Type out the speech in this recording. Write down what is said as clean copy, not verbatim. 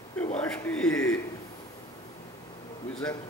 Eu acho que o executivo.